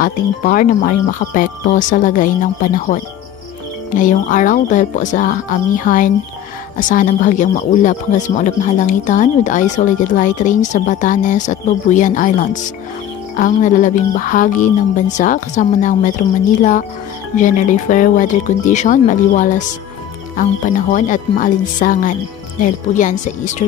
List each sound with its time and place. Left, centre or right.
0.0 s speech: left
17.4 s speech: left